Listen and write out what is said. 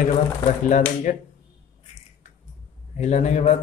के बाद पूरा हिला देंगे। हिलाने के बाद।